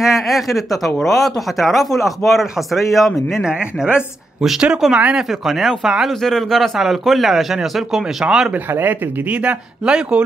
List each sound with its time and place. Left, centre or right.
0.0 s speech: centre
3.4 s speech: centre
8.7 s speech: right